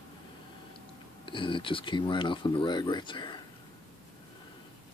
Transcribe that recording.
And it just came right off on the rag right there.